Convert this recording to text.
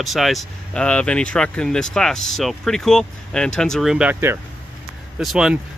Size of any truck in this class. So pretty cool, and tons of room back there. This one